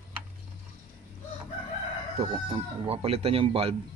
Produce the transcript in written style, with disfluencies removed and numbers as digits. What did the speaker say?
Ito, kung papalitan yung bulb,